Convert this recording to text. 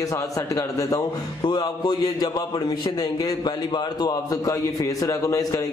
के साथ सेट कर देता हूँ। तो आपको ये जब आप परमिशन देंगे पहली बार तो आपका ये फेस रिकॉग्नाइज करेगा।